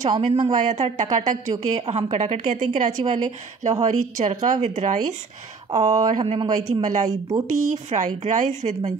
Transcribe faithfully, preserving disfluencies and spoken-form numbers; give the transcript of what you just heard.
Chowmein मंगवाया था टकाटक, जो कि हम कटाकट कहते हैं कराची वाले, लाहौरी चरका विद राइस। और हमने मंगवाई थी मलाई बोटी, fried rice with.